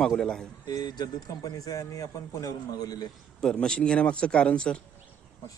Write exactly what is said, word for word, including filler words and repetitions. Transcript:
मागवलेला आहे? हे जलदूत कंपनीचं आहे आणि आपण पुण्यावरून मागवलेले आहे. बरं, मशीन घेण्यामागचं कारण सर?